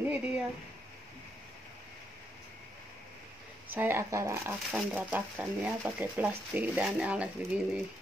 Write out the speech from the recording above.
Ini dia. Saya akan ratakan ya pakai plastik dan alas begini.